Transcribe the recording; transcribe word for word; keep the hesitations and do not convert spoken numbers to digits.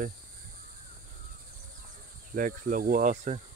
Flakes লগোৱা আছে।